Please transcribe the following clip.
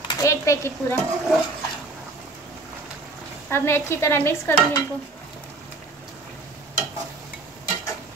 एक पैकेट पूरा। अब मैं अच्छी तरह मिक्स करूँगी इनको।